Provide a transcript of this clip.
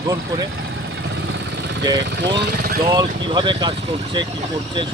নির্ভর করে যে কোন দল কিভাবে কাজ করছে, কি করছে।